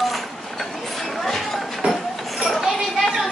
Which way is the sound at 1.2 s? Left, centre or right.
Centre.